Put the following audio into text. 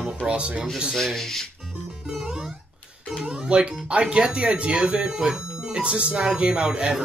Animal Crossing, I'm just saying. Like, I get the idea of it, but it's just not a game I would ever